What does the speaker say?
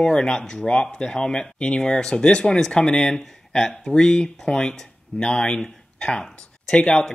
And not drop the helmet anywhere. So this one is coming in at 3.9 pounds. Take out the